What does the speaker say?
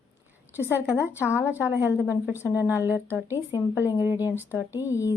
చూసారు కదా, చాలా చాలా హెల్త్ బెనిఫిట్స్ ఉండే నల్లేరుతోటి, సింపుల్ ఇంగ్రీడియంట్స్ తోటి.